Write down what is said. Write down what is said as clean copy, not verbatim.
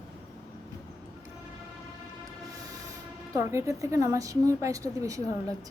তরকারিটার থেকে নামাজ সিমুইয়ের পায়েসটাতে বেশি ভালো লাগছে।